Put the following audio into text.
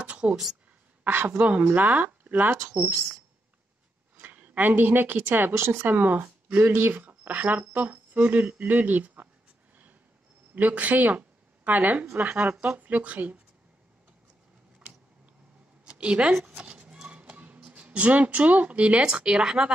Trousse، احفظوهم، la trousse. عندي هنا كتاب، واش نسموه؟ Le livre، راح نربطوه في le livre. Le crayon، قلم، راح نربطوه في le crayon. إذا j'entoure les lettres et راح نضع.